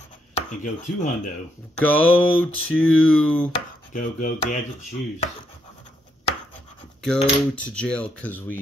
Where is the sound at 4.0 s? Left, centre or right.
Left.